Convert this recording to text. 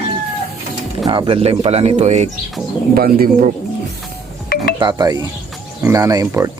Bloodline pala nito ay Vandenbroek ang tatay, ang nanay import.